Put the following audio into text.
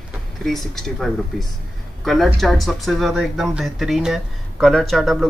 365 rupees. Colour chart सबसे ज़्यादा एकदम बेहतरीन है। कलर चार्ट आप लोग।